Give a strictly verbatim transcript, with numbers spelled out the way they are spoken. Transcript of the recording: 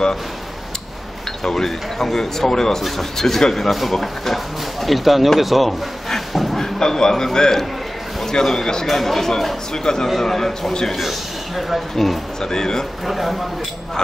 자, 우리 한국에 서울에 가서 저 돼지갈비나 하나 먹을까요? 일단 여기서 하고 왔는데 어떻게 하다 보니까 시간이 늦어서 술까지 한잔하면 점심이 되었어요. 음. 자, 내일은.